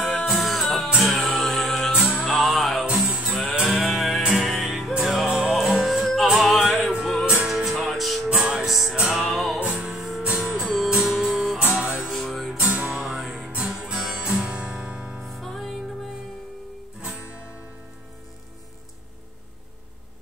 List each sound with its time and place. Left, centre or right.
0.3 s music: centre
1.4 s music: centre
1.9 s music: centre
2.3 s music: centre
3.0 s music: centre
3.9 s music: centre
8.3 s music: centre
8.6 s music: centre
9.6 s music: centre
12.2 s music: centre
12.5 s music: right
15.2 s music: centre
17.0 s music: centre